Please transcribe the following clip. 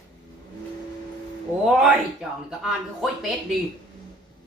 โอ้ย จองนี่ก็อ่อนคือโค้ยเป็ดดี